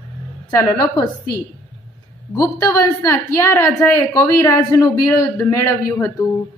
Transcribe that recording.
ચાલો લખો સી. ગુપ્ત વંશના કયા રાજાએ કવિરાજનું બિરુદ મેળવ્યું હતું?